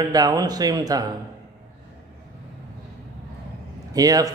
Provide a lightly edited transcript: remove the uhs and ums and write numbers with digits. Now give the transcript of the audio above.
Down stream था।